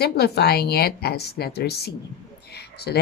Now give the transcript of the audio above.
Simplifying it as letter C. So